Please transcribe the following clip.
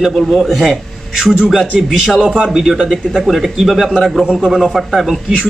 বলবো হ্যাঁ, সুযোগ আছে, বিশাল অফার। ভিডিওটা দেখতে থাকুন, এটা কিভাবে আপনারা গ্রহণ করবেন অফারটা এবং কি।